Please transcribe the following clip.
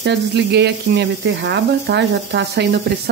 Já desliguei aqui minha beterraba, tá? Já tá saindo a pressão.